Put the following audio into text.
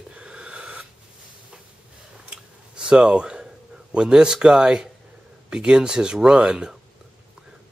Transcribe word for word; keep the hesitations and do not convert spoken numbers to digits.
So when this guy begins his run,